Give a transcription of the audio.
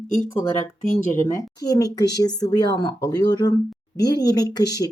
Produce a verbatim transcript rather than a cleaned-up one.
İlk olarak tencereme iki yemek kaşığı sıvı yağımı alıyorum. bir yemek kaşığı